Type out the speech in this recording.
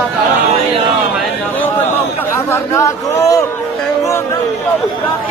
لا اله الا الله. حضرناكم.